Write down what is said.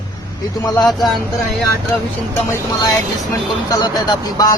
हे तुम्हाला ह्याचा अंतर आहे 18-20 इंचामध्ये तुम्हाला ॲडजस्टमेंट करून चालवता येत आपली बाग.